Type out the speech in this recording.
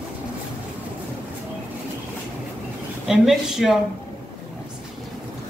And make sure.